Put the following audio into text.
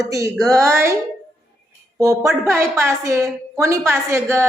ગઈ પોપટભાઈ પાસે. કોની પાસે ગઈ?